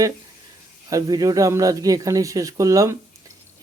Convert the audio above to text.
আর ভিডিওটা আমরা আজকে এখানেই শেষ করলাম।